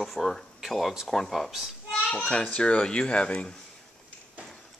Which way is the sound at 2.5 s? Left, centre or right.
Centre.